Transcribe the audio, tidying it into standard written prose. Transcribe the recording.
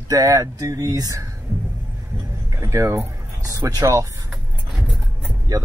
Dad duties. Gotta go switch off the other.